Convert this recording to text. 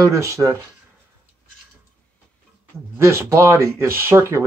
Notice that this body is circular.